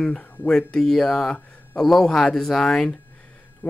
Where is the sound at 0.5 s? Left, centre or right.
Centre.